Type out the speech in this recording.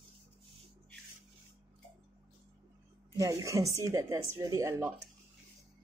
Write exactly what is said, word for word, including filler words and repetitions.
Yeah, you can see that there's really a lot.